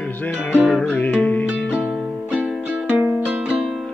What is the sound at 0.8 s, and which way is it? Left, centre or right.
Music, left.